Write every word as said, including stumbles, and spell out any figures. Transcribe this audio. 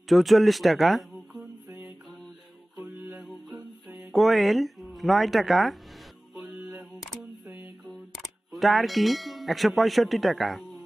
চৌচল্লিশ টাকা, কোয়েল নয় টাকা, টার্কি একশো পঁয়ষট্টি টাকা।